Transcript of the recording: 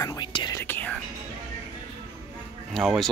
And we did it again. I always